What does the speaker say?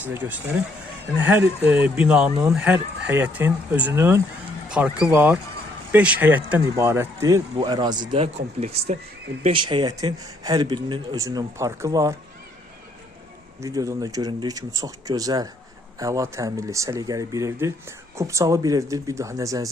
Sizə göstərim. Yəni hər binanın, hər həyətin özünün parkı var. 5 həyətdən ibarətdir bu ərazidə, kompleksdə. Yəni 5 həyətin hər birinin özünün parkı var. Videodan da göründüyü kimi çox gözəl, əla təmirli, səliqəli bir evdir. Kupçalı bir evdir. Bir daha nəzərinizə.